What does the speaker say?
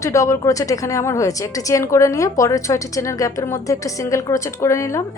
একটি double crochet এখানে আমার হয়েছে। একটি চেন করে নিয়ে পরের 6টি চেনের গ্যাপের মধ্যে একটি সিঙ্গেল ক্রোচেট করে নিলাম।